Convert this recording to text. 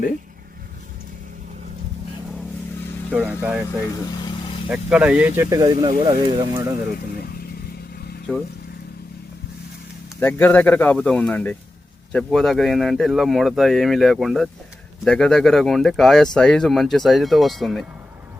చూడండి కాయ సైజు ఎక్కడ ఏ చెట్టు కదిపినా కూడా అదే విధంగా ఉండడం జరుగుతుంది. చూడు, దగ్గర దగ్గర కాపుతూ ఉందండి. చెప్పుకోదగ్గర ఏంటంటే ఇలా ముడత ఏమీ లేకుండా దగ్గర దగ్గరగా ఉండి కాయ సైజు మంచి సైజుతో వస్తుంది.